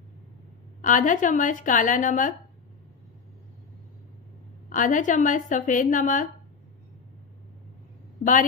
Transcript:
आधा चम्मच काला नमक, आधा चम्मच सफ़ेद नमक, बारीक।